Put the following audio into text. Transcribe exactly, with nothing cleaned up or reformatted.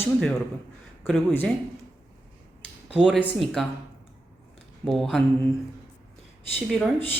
하시면 돼요, 여러분. 그리고 이제 구월에 했으니까 뭐 한 십일월,